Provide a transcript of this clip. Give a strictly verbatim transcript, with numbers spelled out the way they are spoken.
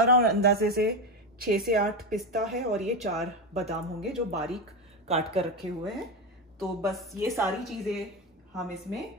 Around अंदाजे से छः से आठ पिस्ता है और ये चार बादाम होंगे जो बारीक काट कर रखे हुए हैं। तो बस ये सारी चीज़ें हम इसमें।